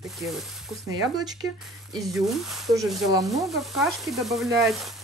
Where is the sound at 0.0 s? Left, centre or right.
Centre.